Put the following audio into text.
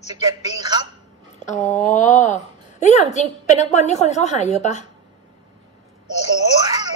17 ปีครับ อ๋อเฮ้ยถามจริงเป็นนักบอลนี่คนเข้าหาเยอะปะ โอ้โห